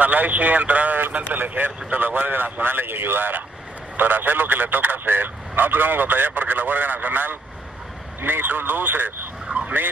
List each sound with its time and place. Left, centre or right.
0.0 s speech: right
9.5 s vehicle: right